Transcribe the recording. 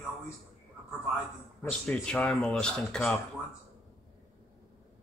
Always provide the Must be a child molesting cop. Ones.